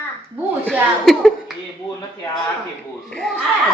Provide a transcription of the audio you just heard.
બુ છે આ બુ. એ બુ નથી, આ આખી બુ છે. બુ છે.